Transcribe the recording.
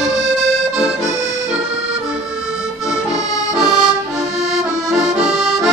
(no speech)